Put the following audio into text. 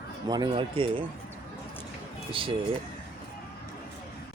Morning ওয়ার্কে এসে।